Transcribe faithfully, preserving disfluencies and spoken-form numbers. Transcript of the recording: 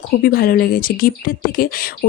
খুবই ভালো লেগেছে গিফটের থেকে।